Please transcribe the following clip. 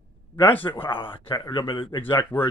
That's it. I can't remember the exact words.